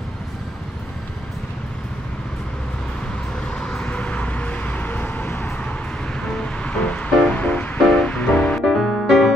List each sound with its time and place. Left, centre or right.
3.3 s vehicle: centre
6.2 s music: left
8.8 s music: centre